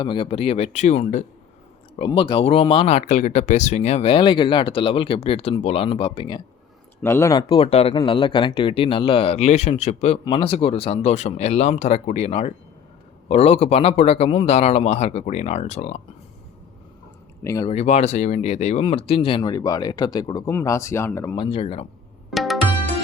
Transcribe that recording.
மிகப்பெரிய வெற்றி உண்டு. ரொம்ப கௌரவமான ஆட்கள்கிட்ட பேசுவீங்க. வேலைகளில் அடுத்த லெவலுக்கு எப்படி எடுத்துன்னு போகலான்னு பார்ப்பீங்க. நல்ல நட்பு வட்டாரங்கள், நல்ல கனெக்டிவிட்டி, நல்ல ரிலேஷன்ஷிப்பு, மனசுக்கு ஒரு சந்தோஷம் எல்லாம் தரக்கூடிய நாள். ஓரளவுக்கு பணப்புழக்கமும் தாராளமாக இருக்கக்கூடிய நாள்னு சொல்லலாம். நீங்கள் வழிபாடு செய்ய வேண்டிய தெய்வம் மிருத்யுஞ்சயன் வழிபாடு ஏற்றத்தை கொடுக்கும். ராசியா நிறம் மஞ்சள் நிறம்.